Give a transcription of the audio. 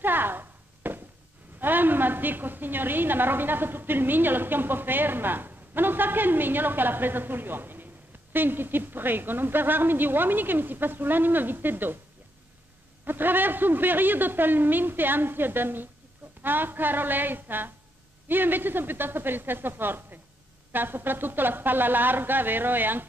Ciao. Ma dico, signorina, mi ha rovinato tutto il mignolo, stia un po' ferma. Ma non sa che è il mignolo che ha la presa sugli uomini. Senti, ti prego, non parlarmi di uomini che mi si fa sull'anima vite doppia. Attraverso un periodo talmente antiadamitico. Ah, caro lei, sa. Io invece sono piuttosto per il sesso forte. Sa, soprattutto la spalla larga, vero, e anche